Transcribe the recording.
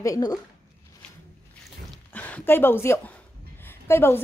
Vệ nữ. Cây bầu rượu. Cây bầu.